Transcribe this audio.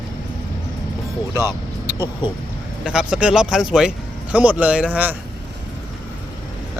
โอ้โห ดอก โอ้โห นะครับ สเกิร์ตรอบคันสวยทั้งหมดเลยนะฮะ